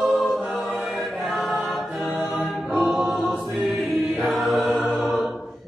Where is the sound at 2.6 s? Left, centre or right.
Centre.